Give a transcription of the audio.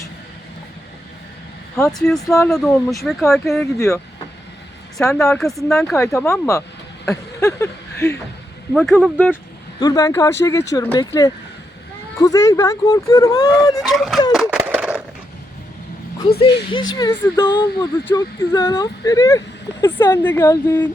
Hot Wheels'larla dolmuş ve kaykaya gidiyor. Sen de arkasından kay, tamam mı? Bakalım, dur. Dur, ben karşıya geçiyorum, bekle. Kuzey, ben korkuyorum. Aa, ne çabuk geldi. Kuzey, hiçbirisi dağılmadı. Çok güzel, aferin. Sen de geldin.